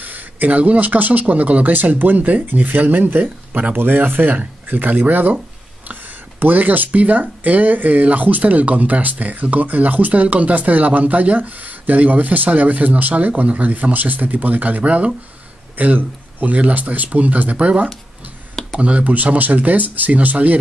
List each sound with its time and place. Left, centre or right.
0.0 s speech: right